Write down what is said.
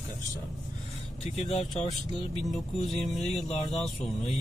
Arkadaşlar. Tekirdağ çarşıları 1920'li yıllardan sonra.